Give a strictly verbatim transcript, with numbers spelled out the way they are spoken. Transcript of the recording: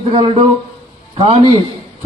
గలడు కానీ.